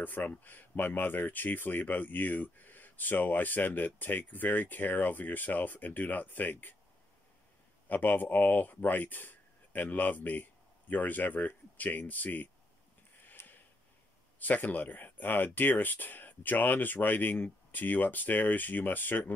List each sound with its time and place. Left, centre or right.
0.0 s speech: left
7.9 s speech: left
13.4 s a sound: left
14.4 s speech: left